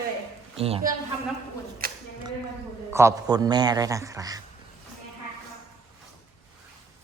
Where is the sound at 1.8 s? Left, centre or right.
Right.